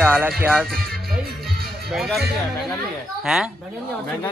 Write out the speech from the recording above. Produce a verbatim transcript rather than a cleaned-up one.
हाल है क्या? महंगा नहीं है, महंगा नहीं है। हैं? महंगा।